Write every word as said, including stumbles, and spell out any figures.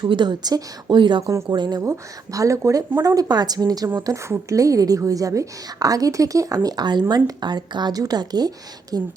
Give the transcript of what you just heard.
সুবিধা হচ্ছে ওই রকম করে নেব। ভালো করে মোটামুটি পাঁচ মিনিটের মতন ফুটলেই রেডি হয়ে যাবে। আগে থেকে আমি আলমন্ড আর কাজুটাকে কিন্তু।